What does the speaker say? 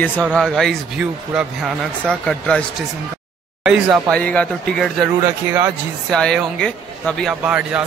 ये सब रहा गाइस व्यू पूरा भयानक सा कटरा स्टेशन का। गाइस आप आइएगा तो टिकट जरूर रखिएगा, जिससे आए होंगे तभी आप बाहर जा।